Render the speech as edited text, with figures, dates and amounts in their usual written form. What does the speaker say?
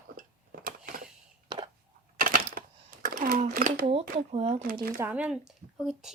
자, 그리고 또 보여드리자면 여기.